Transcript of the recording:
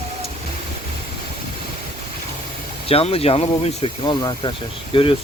Canlı canlı bobin söküm alın arkadaşlar. Görüyorsunuz.